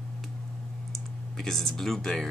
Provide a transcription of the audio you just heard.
Because it's blue player.